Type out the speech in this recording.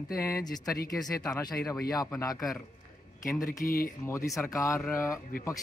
जानते हैं जिस तरीके से तानाशाही रवैया अपनाकर केंद्र की मोदी सरकार विपक्ष।